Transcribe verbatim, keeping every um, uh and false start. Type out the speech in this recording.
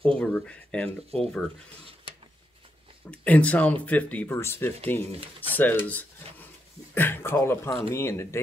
over and over. In Psalm fifty, verse fifteen says, "Call upon me in the day.